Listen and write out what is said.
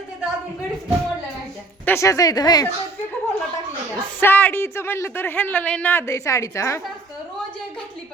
अजून घडी सुद्धा मोडल्या नाही त्या. तशाच आहेत होय. पिको फॉलला टाकलेल्या. साडीचं म्हणलं तर ह्यांना लय नाद आहे साडीचा हा. कसं असतं, रोज एक घातली.